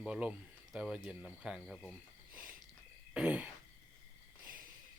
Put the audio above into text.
บ่ลมแต่ว่าเย็นน้ำค้างครับผม